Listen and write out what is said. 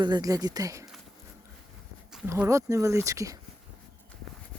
Для дітей. Город невеличкий.